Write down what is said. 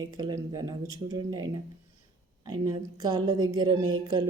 మేకలను కనుక చూడండి, ఆయన కాళ్ళ దగ్గర మేకలు.